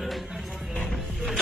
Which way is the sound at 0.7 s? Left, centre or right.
Left.